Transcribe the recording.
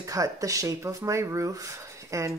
Cut the shape of my roof and